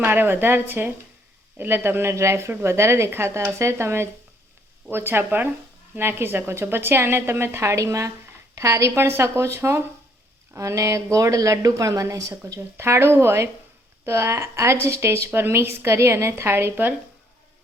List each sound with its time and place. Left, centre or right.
0.0 s a woman's voice: right